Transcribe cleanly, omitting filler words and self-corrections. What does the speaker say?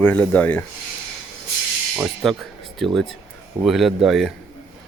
Виглядає. Ось так стілець виглядає.